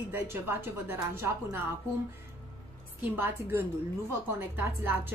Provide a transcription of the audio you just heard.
De ceva ce vă deranja până acum, schimbați gândul, nu vă conectați la